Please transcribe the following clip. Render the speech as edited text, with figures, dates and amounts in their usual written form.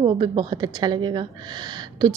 वो भी बहुत अच्छा लगेगा। तो।